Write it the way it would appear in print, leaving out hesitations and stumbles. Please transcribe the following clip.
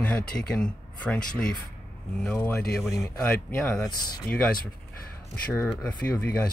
Had taken French leaf. No idea what he means. Yeah, that's you guys. I'm sure a few of you guys.